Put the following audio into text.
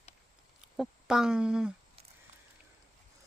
호빵.